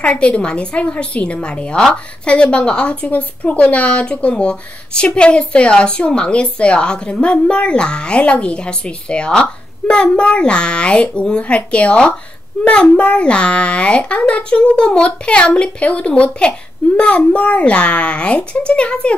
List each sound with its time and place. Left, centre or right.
0.0 s speech: centre